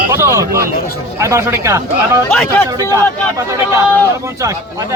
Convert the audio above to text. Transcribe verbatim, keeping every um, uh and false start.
কত? আর বারোশো টাকা, আর বারোশো টাকা, আর বারোশো টাকা, তেরো পঞ্চাশ।